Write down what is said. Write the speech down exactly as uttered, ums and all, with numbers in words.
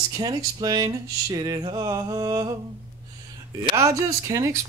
Can't explain shit at all. I just can't explain.